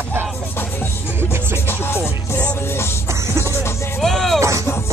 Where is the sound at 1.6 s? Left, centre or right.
Left.